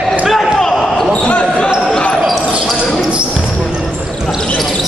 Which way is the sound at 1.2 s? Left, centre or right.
Left.